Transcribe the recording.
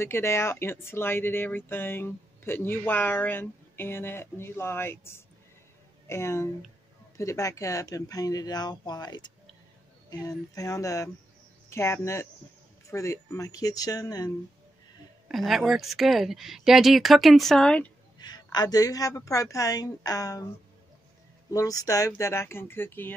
Took it out, insulated everything, put new wiring in it, new lights, and put it back up and painted it all white. And found a cabinet for my kitchen, and that works good. Now, do you cook inside? I do have a propane little stove that I can cook in.